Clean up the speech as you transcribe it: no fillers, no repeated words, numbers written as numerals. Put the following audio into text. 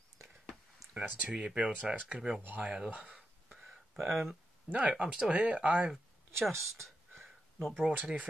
And that's a 2-year build, so it's going to be a while. But no, I'm still here. I've just not brought anything.